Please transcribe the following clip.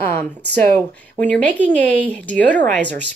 So when you're making a deodorizer